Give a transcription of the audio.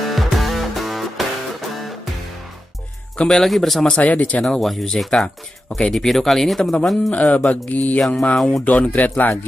Kembali lagi bersama saya di channel Wahyu Zekta. Oke, di video kali ini teman-teman, bagi yang mau downgrade lagi.